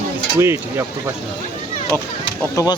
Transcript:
Squid, octopus না। Octopus.